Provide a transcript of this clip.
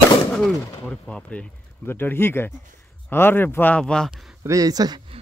अरे बाप रे, हम तो डर ही गए। अरे वाह वाह, अरे ऐसा।